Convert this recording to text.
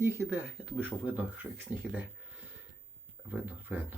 Сніг іде, я думаю, що видно, що як сніг іде. Видно, видно.